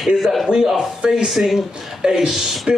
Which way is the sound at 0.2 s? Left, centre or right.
Centre.